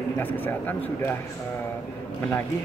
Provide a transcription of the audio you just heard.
Dinas Kesehatan sudah menagih.